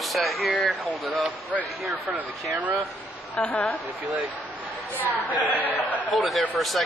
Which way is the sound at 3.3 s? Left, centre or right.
Left.